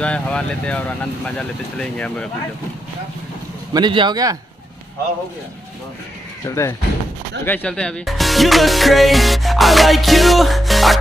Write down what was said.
हवा लेते हैं और आनंद मजा लेते चलेंगे हम अभी तो। मनीष जी हो गया? हाँ हो गया, चलते हैं। तो गाइस चलते हैं अभी। You look great, I like you. I